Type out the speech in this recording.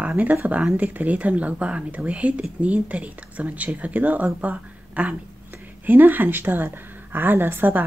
أعمدة، فبقى عندك 3 من الأربع أعمدة، 1 2 3، زي ما انت شايفة كده 4 أعمدة. هنا هنشتغل على 7.